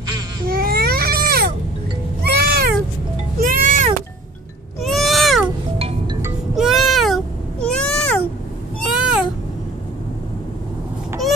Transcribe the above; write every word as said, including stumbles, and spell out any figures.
No! No! No! No! No! No! No!